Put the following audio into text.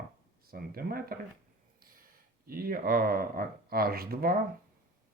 см. І H2.